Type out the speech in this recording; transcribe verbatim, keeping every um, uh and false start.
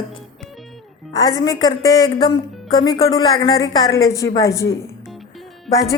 आज मी करते एकदम कमी कडू लागणारी कारल्याची भाजी. भाजी.